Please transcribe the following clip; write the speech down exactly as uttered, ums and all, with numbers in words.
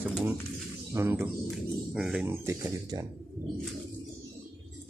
Sa mundo. Lintik kayo dyan.